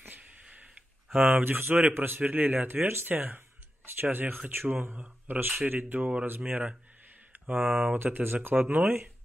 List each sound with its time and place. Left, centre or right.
1.1 s speech: centre
1.7 s speech: right